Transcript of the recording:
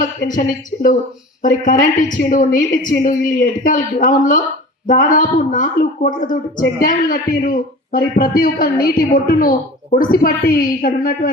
Pension ఇచ్చిండు, మరి current ఇచ్చిండు, నీళ్ళు ఇచ్చిండు. ఈ ఎటికాల గ్రామంలో దాదాపు 4 కోట్లతోటి చెక్ డ్యాములు కట్టిండ్రు. మరి ప్రతి ఒక్క నీటి బొట్టును ఒడిసిపట్టి ఇక్కడ ఉన్నటువంటి.